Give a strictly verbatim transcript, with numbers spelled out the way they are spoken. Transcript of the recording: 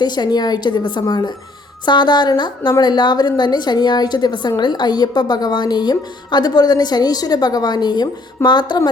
ശനിയാഴ്ച ദിവസമാണ്. സാധാരണ നമ്മളെല്ലാവരും തന്നെ ശനിയാഴ്ച ദിവസങ്ങളിൽ അയ്യപ്പ ഭഗവാനെയും അതുപോലെ തന്നെ ശനീശ്വര ഭഗവാനെയും മാത്രമല്ല.